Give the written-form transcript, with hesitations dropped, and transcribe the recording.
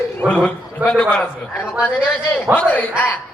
बोल, बोल. कोणते महाराज? अरे मग कोणता दिवस आहे? कोणता रे? हा.